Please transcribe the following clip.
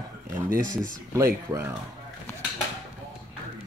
And this is playground.